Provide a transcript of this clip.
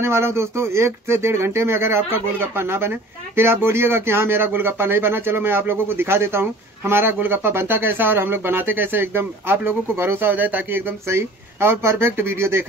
वाला हूँ दोस्तों, 1 से 1.5 घंटे में अगर आपका गोलगप्पा ना बने फिर आप बोलिएगा कि हाँ मेरा गोलगप्पा नहीं बना। चलो मैं आप लोगों को दिखा देता हूँ हमारा गोलगप्पा बनता कैसा और हम लोग बनाते कैसे, एकदम आप लोगों को भरोसा हो जाए ताकि एकदम सही और परफेक्ट वीडियो देख।